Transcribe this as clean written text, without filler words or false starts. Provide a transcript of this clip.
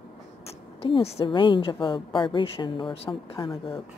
I think it's the range of a vibration or some kind of a.